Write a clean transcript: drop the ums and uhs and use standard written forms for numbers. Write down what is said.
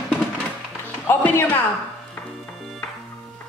Open your mouth.